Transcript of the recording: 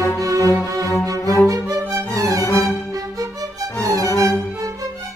(no speech)